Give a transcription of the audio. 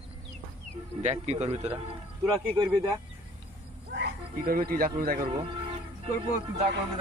দেখ কি করবি তোরা। তোরা কি করবি দেখ। কি করবি তুই যা করবি তাই করবো। করবো, তুই যা করবি।